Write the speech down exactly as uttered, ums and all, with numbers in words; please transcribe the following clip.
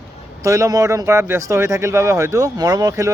তৈলমৰ্দন কৰাত ব্যস্ত হৈ থাকিল বাবে হয়তো মৰমৰ খেলুৱৈ।